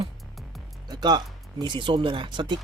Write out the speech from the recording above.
แล้วก็มีสีส้มด้วยนะสติก